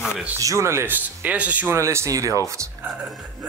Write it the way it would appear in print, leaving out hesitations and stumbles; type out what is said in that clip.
Journalist. Journalist. Eerste journalist in jullie hoofd.